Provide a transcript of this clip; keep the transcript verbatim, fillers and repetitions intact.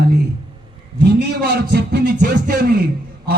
విని వారు చెప్పింది చేస్తేనే. ఆ.